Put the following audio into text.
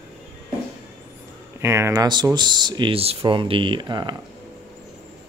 And another source is from the